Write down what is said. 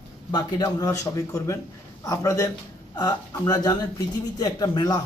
বাকিটা আপনারা সবই করবেন। আপনারা জানেন পৃথিবীতে একটা মেলা।